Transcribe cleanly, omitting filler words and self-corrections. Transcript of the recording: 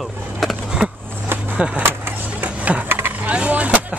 I want.